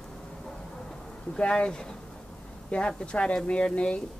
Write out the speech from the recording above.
You guys, you have to try that marinade.